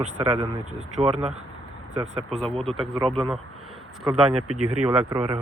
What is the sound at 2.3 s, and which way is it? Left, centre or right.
Speech, centre.